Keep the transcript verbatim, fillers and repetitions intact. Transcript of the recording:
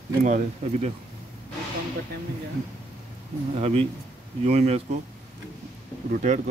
घुमा दे। अभी देखो, काम का टाइम नहीं गया। अभी यूं ही मैं इसको रोटेट।